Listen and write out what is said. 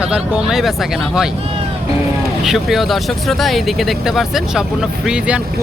হাজার কমেই বেচা কেনা হয়। সুপ্রিয় দর্শক শ্রোতা, এইদিকে দেখতে পাচ্ছেন সম্পূর্ণ ফ্রিজিয়ান।